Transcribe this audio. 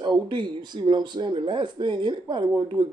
OD. You see what I'm saying? The last thing anybody want to do is